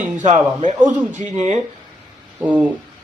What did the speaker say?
ယူဆပါမယ်အုပ်စုချင်းချင်းဟို။